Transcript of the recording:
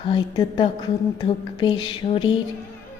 হয়তো তখন ধুকবে শরীর।